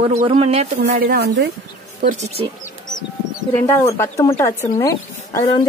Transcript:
ஒரு மணி நேரத்துக்கு முன்னாடி தான் வந்து பொரிச்சிச்சு. ரெண்டாவது ஒரு 10 முட்டை வச்சிருந்தேன். அதில் வந்து.